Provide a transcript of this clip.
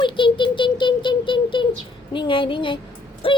เก่งเก่งเก่งเก่งเก่งเก่งเก่งนี่ไงนี่ไง